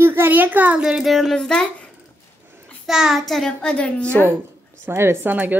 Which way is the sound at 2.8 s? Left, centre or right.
Centre.